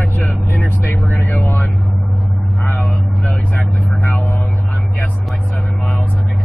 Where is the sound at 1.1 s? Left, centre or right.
Left.